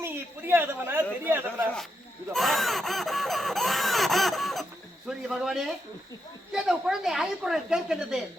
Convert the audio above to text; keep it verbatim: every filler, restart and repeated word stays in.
புரியாதவனா தெரியாதவனா? சூரிய பகவானே, ஏதோ குழந்தை அழைக்குரல் கேட்கின்றது.